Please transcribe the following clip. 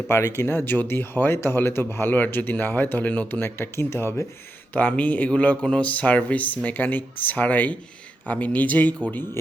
পারি কিনা। যদি হয় তাহলে তো ভালো, আর যদি না হয় তাহলে নতুন একটা কিনতে হবে। তো আমি এগুলো কোনো সার্ভিস মেকানিক ছাড়াই আমি নিজেই করি।